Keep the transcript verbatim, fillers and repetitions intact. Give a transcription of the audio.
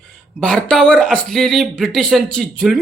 भारतावर असलेली ब्रिटिशांची जुलमी.